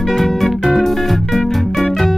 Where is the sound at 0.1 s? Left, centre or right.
Centre.